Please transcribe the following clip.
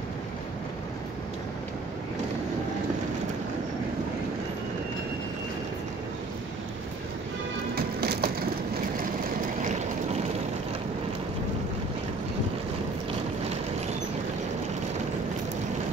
(no speech)